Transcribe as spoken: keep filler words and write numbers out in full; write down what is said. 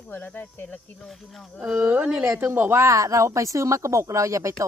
เผื่อเราได้แต่ละกิโลพี่น้อง เออ นี่แหละถึงบอกว่าเราไปซื้อมะกระบอกเราอย่าไปต่อ